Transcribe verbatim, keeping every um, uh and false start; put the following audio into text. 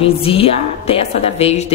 E a peça da vez.